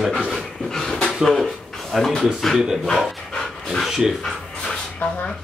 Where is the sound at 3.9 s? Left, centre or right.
Centre.